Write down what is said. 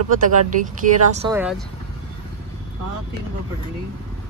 पता गाड़ी के रास्ता होया आज। हाँ, तीन बार पड़ ली।